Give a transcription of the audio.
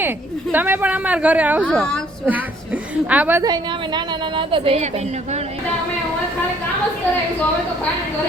તમે પણ અમારા ઘરે આવશો. આ બધાને અમે નાના નાના હતા તે અમે હવે ખાલી કામ જ કરાવીશું, હવે તો ભાઈને ઘરે.